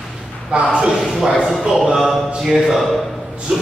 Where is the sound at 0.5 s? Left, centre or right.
Right.